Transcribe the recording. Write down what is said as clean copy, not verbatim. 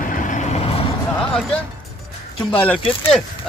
Ha, aka. Kim baylab ketdi?